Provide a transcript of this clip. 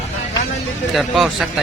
तर पाहू शकता.